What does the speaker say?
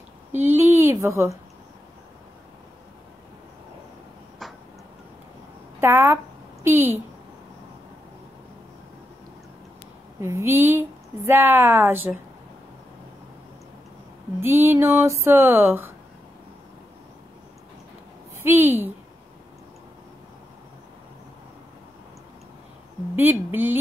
Livre. Tapis. Visage. Dinosaure. Fille.